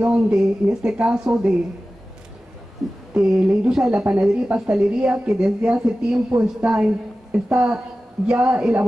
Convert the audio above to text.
En este caso de la industria de la panadería y pastelería, que desde hace tiempo está ya elaborando.